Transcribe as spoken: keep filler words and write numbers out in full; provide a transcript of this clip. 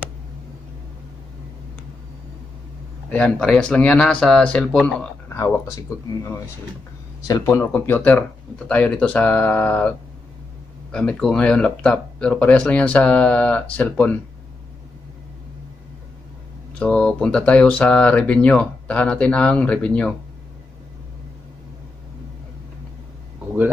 Ayan, parehas lang yan ha sa cellphone. Hawak kasi ko cellphone or computer. Punta tayo dito sa gamit ko ngayon, laptop. Pero parehas lang yan sa cellphone. So, punta tayo sa revenue. Tahan natin ang revenue. Google.